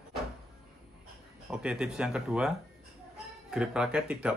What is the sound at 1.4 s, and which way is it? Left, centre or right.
Speech, centre.